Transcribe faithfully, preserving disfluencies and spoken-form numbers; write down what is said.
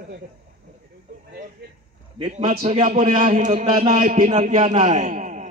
Deathmatch sa gyapon niya, hinundanay, pinatyanay.